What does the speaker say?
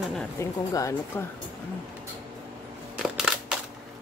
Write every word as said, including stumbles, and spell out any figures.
Natin kung gaano ka. Ano.